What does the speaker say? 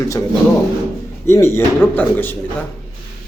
정도로 이미 여유롭다는 것입니다.